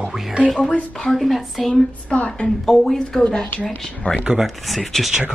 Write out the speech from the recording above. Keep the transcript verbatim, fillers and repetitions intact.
Weird. They always park in that same spot and always go that direction. All right, go back to the safe. Just check.